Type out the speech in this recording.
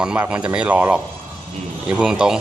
อนมากมันจะไม่รอหรอก นี่พูดตรงๆ